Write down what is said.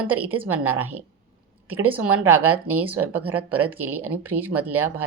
तर इथेच मरणार आहे. तिकडे सुमन रागाने स्वयंपाकघरात परत गेली आणि फ्रीजमधल्या.